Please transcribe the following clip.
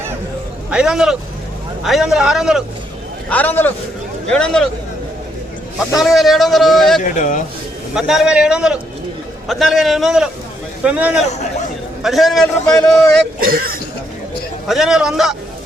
500, 500, 600, 600, 700, 14,700, 14,700, 14,800, 900, 15,000 రూపాయలు, 15,100.